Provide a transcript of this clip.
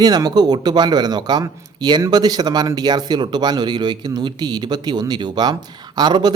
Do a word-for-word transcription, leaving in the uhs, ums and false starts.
ഇനി നമുക്ക് ഒട്ടുപാലിന്റെ വില നോക്കാം. എൺപത് ശതമാനം D R C L ഒട്ടുപാലിന് ഒരു കിലോയ്ക്ക് നൂറ്റി ഇരുപത്തി ഒന്ന് രൂപ. അറുപത്.